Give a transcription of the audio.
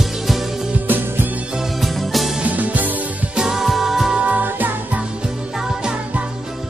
Kau datang, kau datang.